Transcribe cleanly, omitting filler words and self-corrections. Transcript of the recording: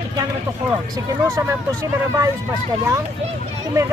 Και κάναμε το χορό. Ξεκινούσαμε από το σήμερα Βάιος Πασχαλιά, τη